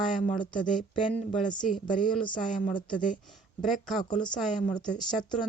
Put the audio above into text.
ಮಾಡುತ್ತದೆ. ಪೆನ್ ಬಳಸಿ ಬರೆಯಲು ಸಹಾಯ ಮಾಡುತ್ತದೆ. ಬ್ರೇಕ್ ಹಾಕಲು ಸಹಾಯ ಮಾಡುತ್ತದೆ. ಶತ್ರು.